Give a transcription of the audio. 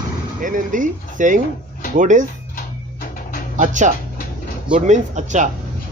In Hindi, saying good is acha. Good means acha.